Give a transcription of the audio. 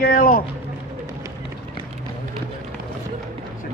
Jelo.